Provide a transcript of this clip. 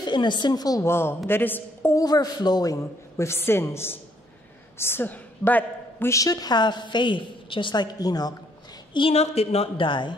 In a sinful world that is overflowing with sins. But we should have faith just like Enoch. Enoch did not die.